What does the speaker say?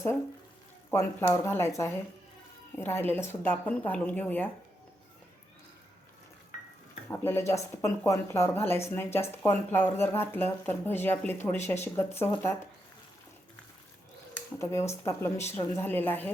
Cornflower घालायचं आहे. राहिलेलं सुद्धा आपण घालून घेऊया. आपल्याला जास्त पण कॉर्नफ्लॉवर घालायचं नाही. जास्त कॉर्नफ्लॉवर जर घातलं तर भजी आपली थोडीशी अशी गच्च होतात. आता व्यवस्थित आपलं मिश्रण झालेलं आहे.